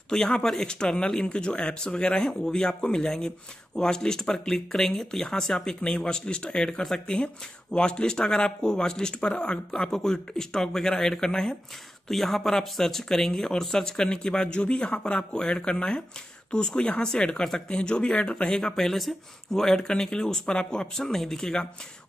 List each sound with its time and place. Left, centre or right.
0.1 s speech: centre